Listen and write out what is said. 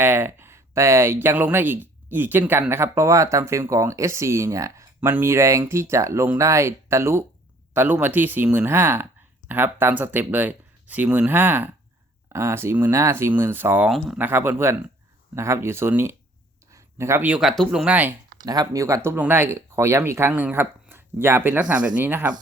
แต่ยังลงได้อีกเช่นกันนะครับ เพราะว่า time frame ของ H4 เนี่ยมันมีแรงที่จะลงได้ทะลุมาที่ 45,000นะครับ ตาม step เลย 45,000 45,000 42,000นะครับเพื่อนๆนะครับ อยู่โซนนี้ นะครับมีโอกาสทุบลงได้นะครับ มีโอกาสทุบลงได้ขอย้ำอีกครั้งหนึ่งครับ อย่าเป็นลักษณะแบบนี้นะครับ